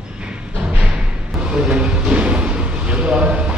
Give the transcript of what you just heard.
再见。